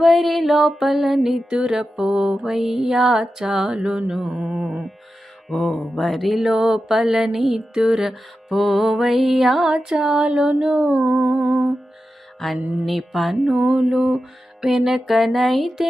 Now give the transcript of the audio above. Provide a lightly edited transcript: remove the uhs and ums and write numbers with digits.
వరి లోపల నిదురపోవయ్యా చాలును. ఓ వరి లోపల నిదుర పోవయ్యా చాలును. అన్ని పనులు వెనకనైతే.